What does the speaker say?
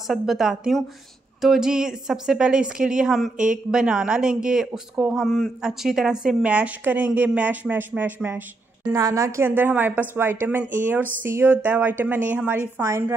साथ बताती हूँ। तो जी सबसे पहले इसके लिए हम एक बनाना लेंगे, उसको हम अच्छी तरह से मैश करेंगे। Mash mash mash mash. बनाना के अंदर हमारे पास विटामिन ए और सी होता है। विटामिन ए हमारी फाइन।